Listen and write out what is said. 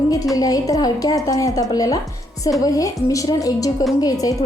घेतलेले आहे. तर हलक्या हाताने आता आपल्याला सर्व हे मिश्रण एकजीव करून घ्यायचं आहे.